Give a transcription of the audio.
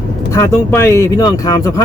ถ้าตรงไปพี่น้องข้ามสะพ